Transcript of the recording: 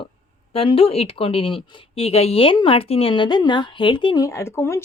ತಂದು ಇಟ್ಕೊಂಡಿದ್ದೀನಿ. ಈಗ ಏನು ಮಾಡ್ತೀನಿ ಅನ್ನೋದನ್ನು ಹೇಳ್ತೀನಿ. ಅದಕ್ಕೂ ಮುಂಚೆ.